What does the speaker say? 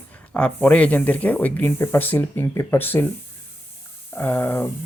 আর পরে এজেন্টদেরকে ওই green paper seal, pink paper seal।